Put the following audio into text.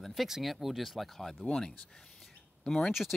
Than fixing it, we'll just like hide the warnings. The more interesting